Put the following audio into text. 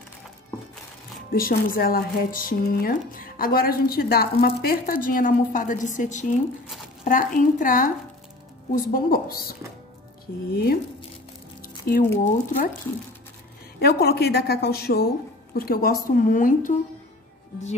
Deixamos ela retinha. Agora, a gente dá uma apertadinha na almofada de cetim pra entrar os bombons. Aqui. E o outro aqui. Eu coloquei da Cacau Show, porque eu gosto muito de